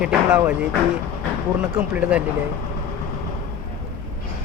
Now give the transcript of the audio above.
Setting लावायची ती पूर्ण कंप्लीट झालेली आहे.